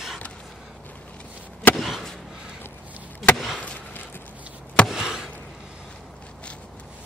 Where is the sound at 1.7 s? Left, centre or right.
Centre.